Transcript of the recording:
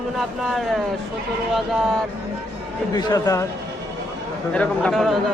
আপনার 17,000, 20,000 এরকম দাম।